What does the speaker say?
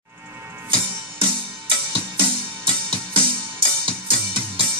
(no speech)